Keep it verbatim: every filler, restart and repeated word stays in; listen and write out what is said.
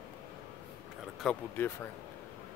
Got a couple different.